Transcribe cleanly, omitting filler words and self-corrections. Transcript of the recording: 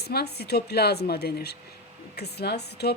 Sitoplazma denir. Kısma.